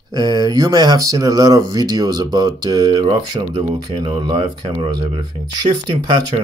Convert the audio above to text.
You may have seen a lot of videos about the eruption of the volcano, live cameras, everything. Shifting pattern.